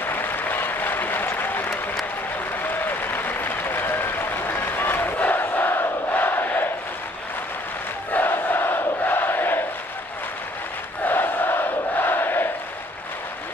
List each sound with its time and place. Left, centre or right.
0.0 s applause: left
8.1 s crowd: left
11.1 s crowd: left